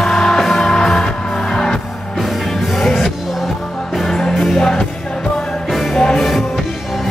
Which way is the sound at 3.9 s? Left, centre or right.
Centre.